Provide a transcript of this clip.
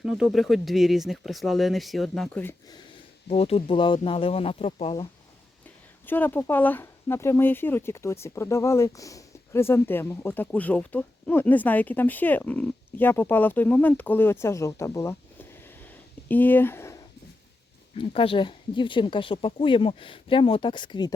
Ну, добре, хоч дві різних прислали, а не всі однакові. Бо отут була одна, але вона пропала. Вчора попала на прямий ефір у Тіктоці, продавали хризантему, отаку жовту. Ну, не знаю, які там ще. Я попала в той момент, коли оця жовта була. І каже дівчинка, що пакуємо прямо отак з квітами.